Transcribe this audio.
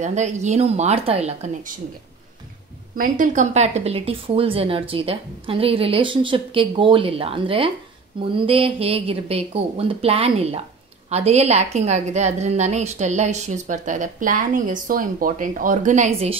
ಅಂದರೆ ಏನೂ ಮಾಡ್ತಾ ಇಲ್ಲ ಕನೆಕ್ಷನ್ಗೆ. Mental compatibility fools energy ಇದೆ. ಅಂದರೆ ಈ ರಿಲೇಷನ್ಶಿಪ್ಗೆ ಗೋಲ್ ಇಲ್ಲ, ಅಂದರೆ ಮುಂದೆ ಹೇಗಿರಬೇಕು ಒಂದು ಪ್ಲ್ಯಾನ್ ಇಲ್ಲ, ಅದೇ ಲ್ಯಾಕಿಂಗ್ ಆಗಿದೆ. ಅದರಿಂದನೇ ಇಷ್ಟೆಲ್ಲ ಇಶ್ಯೂಸ್ ಬರ್ತಾ ಇದೆ. Planning is so important, organisation.